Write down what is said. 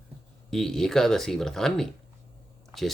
ఈ ఏకాదశి వ్రతాన్ని.